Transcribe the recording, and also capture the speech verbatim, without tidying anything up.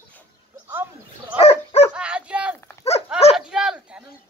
أمر. اقعد يلا، اقعد يلا. تعبان.